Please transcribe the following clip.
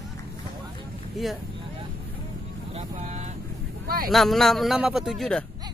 Iya. 6, 6, 6 apa 7 dah?